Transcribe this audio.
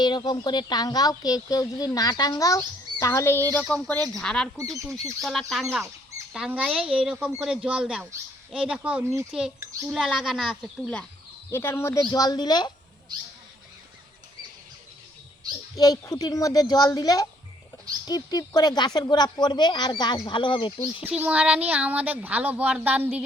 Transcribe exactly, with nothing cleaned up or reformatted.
এরকম করে টাঙ্গাও। কেউ কেউ যদি না টাঙ্গাও তাহলে এইরকম করে ঝাড়ার খুঁটি তুলসীর তলা টাঙ্গাও, টাঙ্গায়ে এইরকম করে জল দাও। এই দেখো নিচে তুলা লাগানো আছে, তুলা, এটার মধ্যে জল দিলে, এই খুঁটির মধ্যে জল দিলে টিপ টিপ করে গাছের গোড়া পড়বে আর গাছ ভালো হবে। তুলসী মহারানী আমাদের ভালো বরদান দিবে।